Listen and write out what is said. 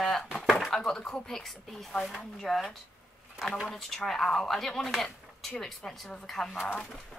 I got the Coolpix B500 and I wanted to try it out. I didn't want to get too expensive of a camera.